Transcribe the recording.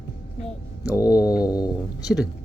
네. 오, 7은?